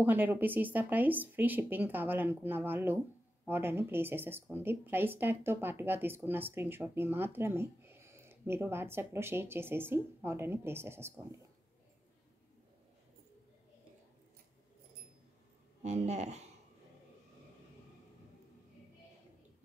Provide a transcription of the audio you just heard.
200 rupees is the price. Free shipping కావాలనుకున్న వాళ్ళు ఆర్డర్ని ప్లేస్ చేసేసుకోండి. ప్రైస్ ట్యాగ్తో పాటుగా తీసుకున్న స్క్రీన్ షాట్ని మాత్రమే మీరు వాట్సాప్లో షేర్ చేసేసి ఆర్డర్ని ప్లేస్ చేసేసుకోండి. అండ్.